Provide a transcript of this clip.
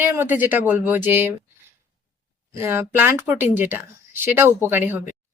এর মধ্যে যেটা বলবো যে প্লান্ট প্রোটিন যেটা, সেটা উপকারী হবে।